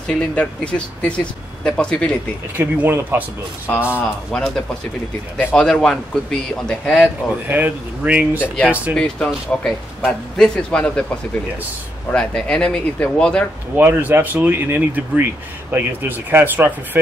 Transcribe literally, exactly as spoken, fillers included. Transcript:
Cylinder. This is this is the possibility. It could be one of the possibilities. Yes. Ah, one of the possibilities. Yes. The other one could be on the head or the head, the rings, the, the yeah, piston. Pistons. Okay, but this is one of the possibilities. Yes. All right. The enemy is the water. The water is absolutely in any debris. Like if there's a catastrophic failure.